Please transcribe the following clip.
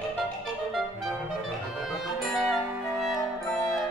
(no speech)